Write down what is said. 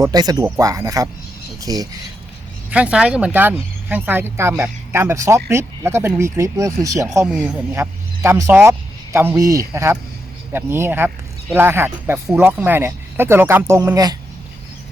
รถได้สะดวกกว่านะครับโอเค ข้างซ้ายก็เหมือนกัน ข้างซ้ายก็กำแบบ soft grip แล้วก็เป็น V grip ด้วยคือเฉียงข้อมือแบบนี้ครับกำ soft กำ V นะครับ แบบนี้นะครับ เวลาหักแบบ full lock ขึ้นมาเนี่ย ถ้าเกิดเรากำตรงมันไง